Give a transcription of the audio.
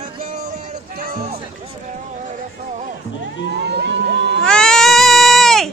はい。